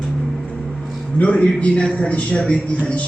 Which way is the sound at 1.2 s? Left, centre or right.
Left.